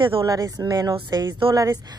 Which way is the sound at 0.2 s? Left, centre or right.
Right.